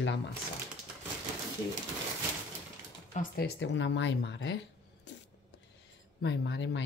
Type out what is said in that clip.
La masă. Și asta este una mai mare, mai mare, mai